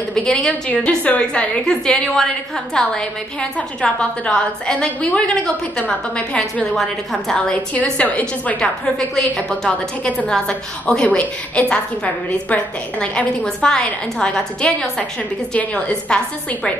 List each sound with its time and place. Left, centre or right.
0.1 s a woman's voice: centre
7.7 s a woman's voice: left